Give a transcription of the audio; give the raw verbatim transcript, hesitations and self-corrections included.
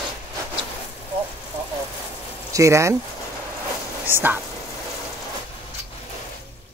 Oh, uh-oh. Jaden, stop.